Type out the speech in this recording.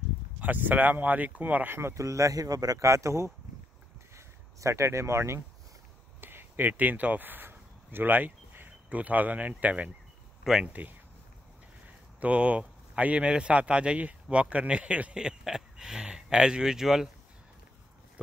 अस्सलामु अलैकुम वरहमतुल्लाहि वबरकातुहू। Saturday morning 18th of July 2020। तो आइए मेरे साथ आ जाइए वॉक करने के लिए एज़ यूजुअल।